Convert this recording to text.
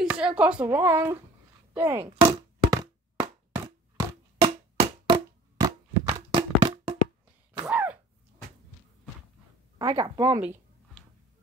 Straight across the wrong thing. I got Bombi.